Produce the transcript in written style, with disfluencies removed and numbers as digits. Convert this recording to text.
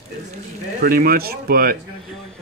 pretty much, but